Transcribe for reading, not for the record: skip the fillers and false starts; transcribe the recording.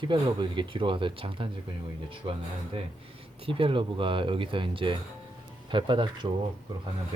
Tibial nerve 이게 뒤로 가서 장딴지 근육을 이제 주관을 하는데, tibial nerve가 여기서 이제 발바닥 쪽으로 가는.